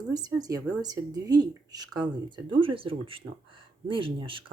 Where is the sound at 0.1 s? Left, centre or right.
Centre.